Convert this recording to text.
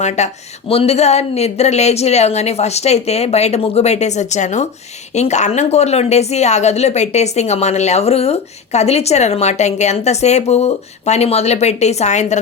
ముందుగా నిద్ర లేచి లేవగానే ఫస్ట్ అయితే బయట ముగ్గు పెట్టేసి వచ్చాను. ఇంకా అన్నం కూరలు వండేసి ఆ గదిలో పెట్టేస్తే ఇంకా మనల్ని ఎవరు కదిలిచ్చారనమాట. ఇంకా ఎంతసేపు పని మొదలుపెట్టి సాయంత్రం.